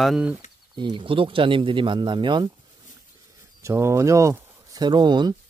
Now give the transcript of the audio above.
이 구독자님들이 만나면 전혀 새로운